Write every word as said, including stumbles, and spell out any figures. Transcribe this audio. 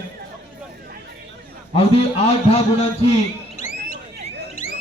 अगदी आठ दहा गुणांची.